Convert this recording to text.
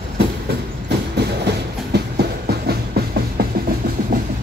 (no speech)